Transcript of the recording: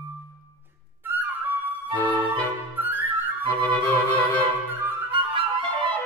(no speech)